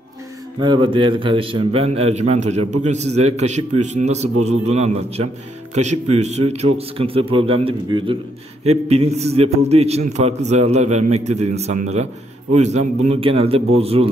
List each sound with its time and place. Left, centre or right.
0.6 s a man's voice: centre